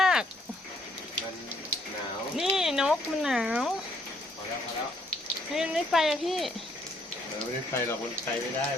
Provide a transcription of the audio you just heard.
ก มันหนาว นี่นกมันหนาว พอแล้วพอแล้ว นี่มันไม่ไปอะพี่ มันไม่ได้ไปหรอกมันไปไม่ได้